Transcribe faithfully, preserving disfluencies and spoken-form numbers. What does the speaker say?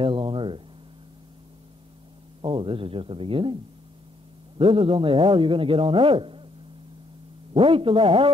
Hell on earth. Oh, this is just the beginning. This is only hell you're going to get on earth. Wait till the hell.